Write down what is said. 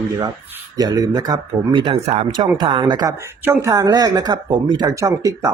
ครับอย่าลืมนะครับ ผมมีทาง 3 ช่องทางนะครับ ช่องทางแรกนะครับ ผมมีทางช่อง TikTok.